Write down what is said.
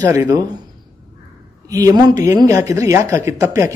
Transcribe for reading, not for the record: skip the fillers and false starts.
Sir, ಇದು ಈ amount ಹೆಂಗೆ ಹಾಕಿದ್ರೆ, ಯಾಕೆ ಹಾಕಿದ್, ತಪ್ಪಿ ಹಾಕಿದ್ರೆ?